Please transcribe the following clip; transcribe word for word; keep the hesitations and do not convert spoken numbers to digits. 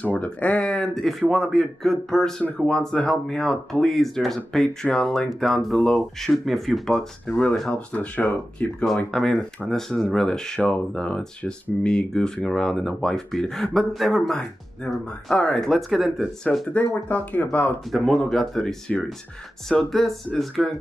Sort of. And if you want to be a good person who wants to help me out, please, there's a Patreon link down below. Shoot me a few bucks. It really helps the show keep going. I mean, this isn't really a show though. It's just me goofing around in a wife beater. But never mind. Never mind. Alright, let's get into it. So today we're talking about the Monogatari series. So this is going